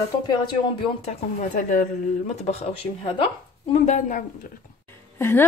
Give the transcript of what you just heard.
Température ambiante تاعكم تاع المطبخ او شي من هذا، ومن بعد نعاود نرجع لكم. هنا.